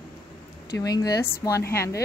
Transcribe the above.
Doing this one-handed.